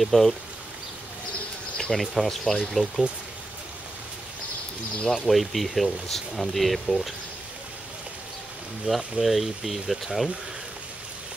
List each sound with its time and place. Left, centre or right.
0.0 s speech: centre
1.8 s speech: centre
5.0 s speech: centre
8.9 s speech: centre
9.2 s speech: centre